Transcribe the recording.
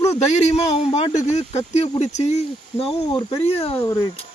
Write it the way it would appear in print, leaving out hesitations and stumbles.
தைரியமாக அவன் பாட்டுக்கு கத்தியை பிடிச்சி நான் ஒரு பெரிய ஒரு.